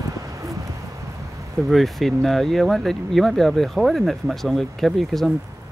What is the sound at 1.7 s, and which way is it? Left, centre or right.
Speech, centre.